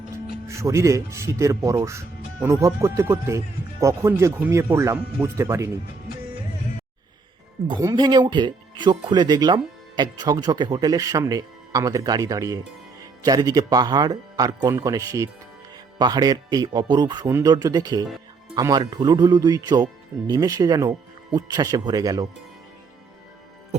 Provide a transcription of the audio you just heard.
শরীরে শীতের পরশ অনুভব করতে করতে কখন যে ঘুমিয়ে পড়লাম বুঝতে পারিনি। ঘুম ভেঙে উঠে চোখ খুলে দেখলাম এক ঝকঝকে হোটেলের সামনে আমাদের গাড়ি দাঁড়িয়ে। চারিদিকে পাহাড় আর কনকনে শীত। পাহাড়ের এই অপরূপ সৌন্দর্য দেখে আমার ঢুলু ঢুলু দুই চোখ নিমেষে যেন উচ্ছ্বাসে ভরে গেল।